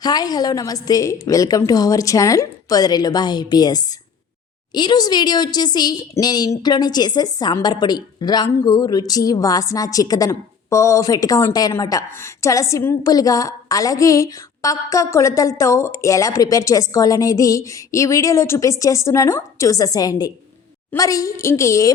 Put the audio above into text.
Hi, hello, నమస్తే. Welcome to our channel Podarillu by IPS. ఈరోజు video వచ్చేసి నేను ఇంట్లోనే చేసే సాంబార్ పొడి. రంగు, రుచి, వాసన, చిక్కదనం పర్ఫెక్ట్గా ఉంటాయన్నమాట. చాలా సింపుల్గా అలాగే పక్క కొలతలతో ఎలా ప్రిపేర్ చేసుకోవాలనేది ఈ వీడియోలో చూపిస్తేస్తున్నాను, చూసేసేయండి. మరి ఇంక ఏం